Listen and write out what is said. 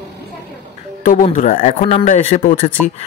তো বন্ধুরা, এখন আমরা এসে পৌঁছেছি।